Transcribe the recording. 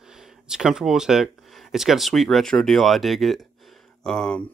It's comfortable as heck. It's got a sweet retro deal. I dig it.